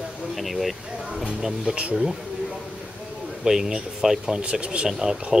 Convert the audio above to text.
Anyway, number 2, weighing at 5.6% alcohol.